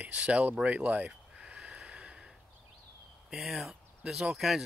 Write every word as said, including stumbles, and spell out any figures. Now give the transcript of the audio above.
Celebrate life. Yeah, there's all kinds of